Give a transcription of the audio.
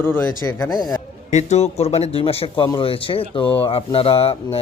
গরু রয়েছে এখানে। যেহেতু কোরবানি 2 মাসের কম রয়েছে, তো আপনারা